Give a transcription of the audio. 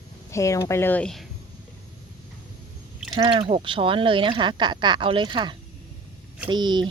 เทลงไปเลย 5-6 ช้อนเลยนะคะ กะกะเอาเลยค่ะ 4